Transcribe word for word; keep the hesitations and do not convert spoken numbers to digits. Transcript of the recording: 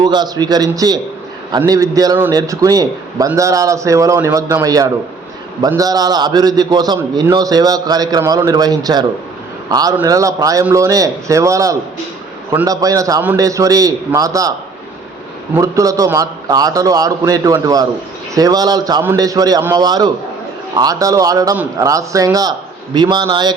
గురువుగా స్వీకరించి అన్ని విద్యలను నేర్చుకుని బంజారాల సేవలో నిమగ్నమయ్యాడు. బంజారాల అభివృద్ధి కోసం ఎన్నో సేవా కార్యక్రమాలు నిర్వహించారు. ఆరు నెలల ప్రాయంలోనే సేవాలాల్ కొండపైన చాముండేశ్వరి మాత మూర్తులతో మా ఆటలు ఆడుకునేటువంటి వారు. సేవాలాల్ చాముండేశ్వరి అమ్మవారు ఆటలు ఆడడం రహస్యంగా భీమానాయక్.